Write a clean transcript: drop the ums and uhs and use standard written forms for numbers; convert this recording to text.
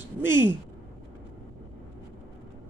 Me.